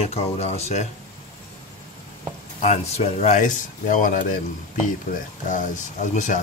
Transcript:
Would say and swell rice. Me are one of them people there, because as I say,